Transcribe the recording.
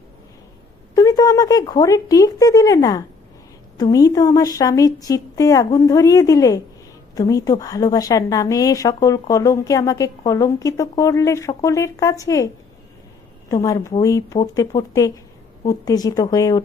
তুমি তো আমাকে ঘরে টিকতে দিলে না, তুমি তো আমার স্বামীর চিত্তে আগুন ধরিয়ে দিলে, তুমি তো ভালোবাসার নামে সকল কলঙ্কে আমাকে কলঙ্কিত করলে সকলের কাছে। তোমার বই পড়তে পড়তে উত্তেজিত হয়ে।